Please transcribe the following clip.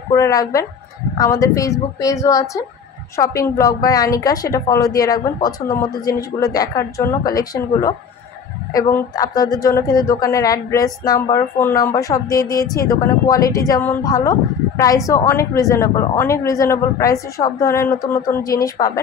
করে রাখবেন। আমাদের ফেসবুক পেজও আছে, shopping blog by Anika, সেটা ফলো দিয়ে রাখবেন পছন্দ মতো জিনিসগুলো দেখার জন্য, কালেকশনগুলো। এবং আপনাদের জন্য কিন্তু দোকানের address, number, phone number সব দিয়ে দিয়েছি। এই দোকানের কোয়ালিটি যেমন ভালো, প্রাইসও অনেক রিজনেবল, অনেক রিজনেবল প্রাইসে সব ধরনের নতুন নতুন জিনিস পাবেন।